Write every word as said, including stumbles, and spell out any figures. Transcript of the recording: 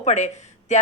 પડે.